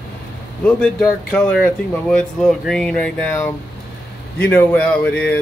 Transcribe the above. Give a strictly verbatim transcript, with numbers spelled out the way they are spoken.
A little bit dark color. I think my wood's a little green right now. You know how it is.